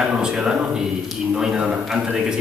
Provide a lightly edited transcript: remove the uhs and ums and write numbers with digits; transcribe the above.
Los ciudadanos y no hay nada más. Antes de que se